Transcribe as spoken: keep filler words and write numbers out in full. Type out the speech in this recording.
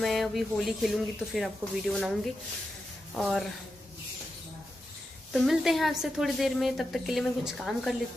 मैं अभी होली खेलूंगी तो फिर आपको वीडियो बनाऊंगी। और तो मिलते हैं आपसे थोड़ी देर में, तब तक के लिए मैं कुछ काम कर लेती हूँ।